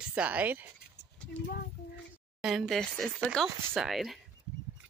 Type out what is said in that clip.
Side. And this is the Gulf side.